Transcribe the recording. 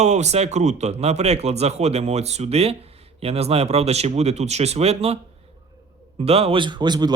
Все круто. Наприклад, заходимо от сюди. Я не знаю, правда, чи буде тут щось видно. Да, ось, будь ласка.